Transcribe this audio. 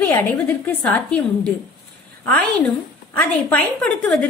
அடைவதற்கு சாத்தியம் உண்டு. ஆயினும் அதை பயன்படுத்துவதற்கு.